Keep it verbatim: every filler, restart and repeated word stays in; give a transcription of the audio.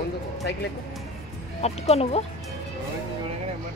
Cycle ఎక్కు. పట్టుకో నువ్వు.